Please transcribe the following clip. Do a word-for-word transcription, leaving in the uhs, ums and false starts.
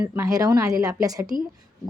माहेराहून आलेला आपल्यासाठी.